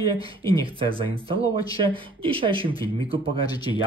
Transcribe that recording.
I nie chce zainstalować się. W dzisiejszym filmiku pokażę Ci,